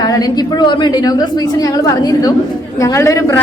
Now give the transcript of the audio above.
എനിക്കിപ്പോഴും ഓർമ്മയുണ്ട്, ഇനോഗ്രൽ സ്പീച്ചിന് ഞങ്ങൾ പറഞ്ഞിരുന്നു ഞങ്ങളുടെ ഒരു.